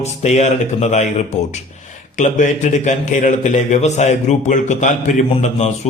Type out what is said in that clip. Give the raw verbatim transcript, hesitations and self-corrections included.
തയ്യാറെടുക്കുന്നതായി report. Club ഏറ്റെടുക്കാൻ കേരളത്തിലെ വ്യവസായ ഗ്രൂപ്പുകൾക്ക് താൽപര്യമുണ്ടെന്ന്.